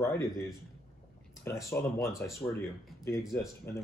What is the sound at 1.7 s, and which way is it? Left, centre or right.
Speech, centre.